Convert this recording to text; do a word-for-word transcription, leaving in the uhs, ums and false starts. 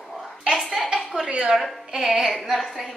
Este escurridor eh, no los trajimos.